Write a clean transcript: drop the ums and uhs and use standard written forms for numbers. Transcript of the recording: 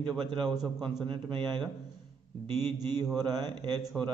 जो बच रहा है वो सब कॉन्सोनेंट में ही आएगा। डी जी हो रहा है, एच हो रहा।